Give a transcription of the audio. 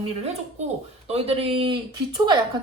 정리를 해줬고 너희들이 기초가 약한.